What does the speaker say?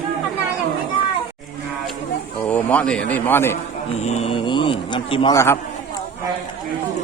คะนายังไม่ได้ โอ้หม้อนี่นี่หม้อนี่อื้อหือน้ำจิ้มหม้อแล้วครับ